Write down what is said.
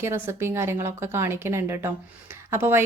റെസിപ്പിയും കാര്യങ്ങളൊക്കെ കാണിക്കുന്നുണ്ട് കേട്ടോ. അപ്പോൾ.